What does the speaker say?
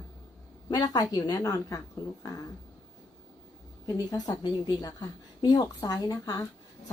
ไม่ระคายผิวแน่นอนค่ะ คุณลูกค้า เป็นนี้เขาสัตว์มาอย่างดีแล้วค่ะ มี6ไซส์นะคะ